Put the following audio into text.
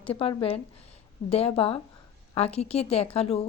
দেখতে পারবেন দেবা আখিকে দেখালো।